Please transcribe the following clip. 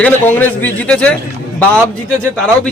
এখানে কংগ্রেস জিতেছে, বাপ জিতেছে, তারাও।